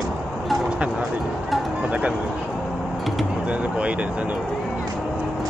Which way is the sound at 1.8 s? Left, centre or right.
Right.